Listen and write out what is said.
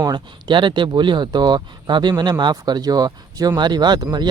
ત્યારે તે બોલ્યો હતો, ભાભી, મને માફ કરજો, જો મારી વાત.